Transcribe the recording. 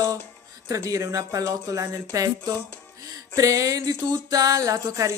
Tradire una pallottola nel petto. Prendi tutta la tua carità.